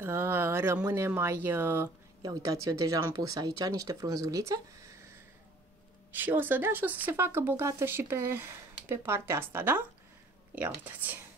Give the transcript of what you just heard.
Rămâne mai... Ia uitați, eu deja am pus aici niște frunzulițe și o să dea și o să se facă bogată și pe partea asta, da? Ia uitați.